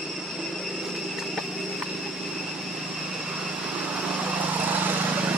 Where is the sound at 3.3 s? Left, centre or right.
Centre.